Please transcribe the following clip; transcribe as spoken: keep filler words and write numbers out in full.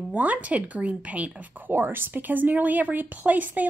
Wanted green paint, of course, because nearly every place they